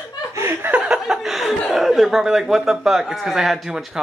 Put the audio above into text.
They're probably like, what the fuck? It's because I had too much coffee.